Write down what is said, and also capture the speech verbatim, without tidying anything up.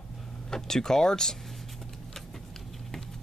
Two cards.